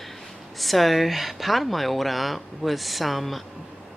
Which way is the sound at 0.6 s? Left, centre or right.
Centre.